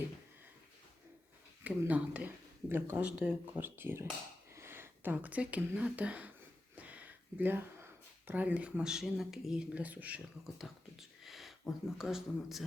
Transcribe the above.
Кімнати для кожної квартири. Так, це кімната для пральних машинок і для сушилок. Отак тут. От на кожному це.